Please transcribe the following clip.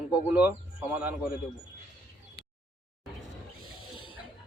অঙ্কগুলো সমাধান করে দেব।